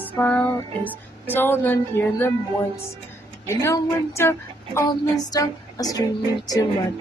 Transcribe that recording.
Smile is told them, hear them once. In the winter, on the snow, a streaming to my.